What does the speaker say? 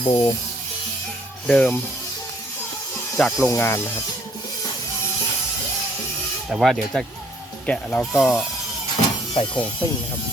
โบ เดิม จากโรงงานนะครับ แต่ว่าเดี๋ยวจะแกะแล้วก็ ใส่โครงซิ่งนะครับ